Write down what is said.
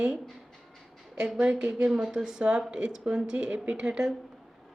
একবারে কেকের মতো সফট স্পঞ্জি এই পিঠাটা।